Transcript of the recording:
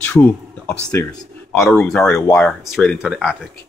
to the upstairs. All the rooms are already wired straight into the attic.